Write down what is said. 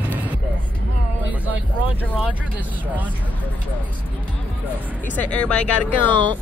Oh, he's like, Roger, Roger, this is Roger. He said everybody got to go.